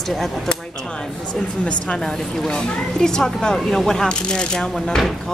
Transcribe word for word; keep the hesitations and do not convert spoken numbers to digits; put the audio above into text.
At the right time, his infamous timeout, if you will. Can you just talk about, you know, what happened there, down one nothing?